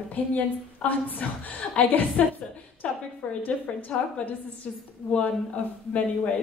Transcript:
Opinions on. So I guess that's a topic for a different talk, but this is just one of many ways.